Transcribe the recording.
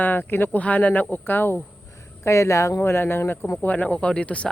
Kinukuhanan ng ukaw. Kaya lang, wala nang kumukuha ng ukaw dito sa